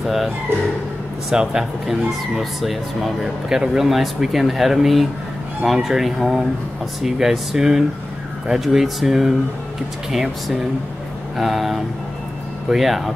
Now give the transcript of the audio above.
The South Africans, mostly a small group. I got a real nice weekend ahead of me. Long journey home. I'll see you guys soon. Graduate soon. Get to camp soon. But yeah, I'll